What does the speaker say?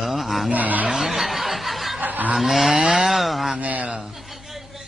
Angel. Angel, angel.